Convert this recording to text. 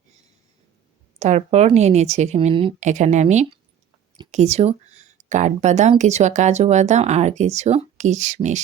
তারপর নিয়ে নিয়েছি এখানে আমি কিছু কাঠবাদাম, কিছু কাজু বাদাম আর কিছু কিশমিশ।